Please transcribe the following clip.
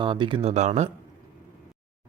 സാധിക്കുന്നതാണ്.